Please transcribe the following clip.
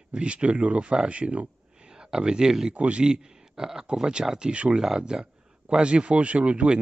Visto il loro fascino, a vederli così accovacciati sull'Adda, quasi fossero due.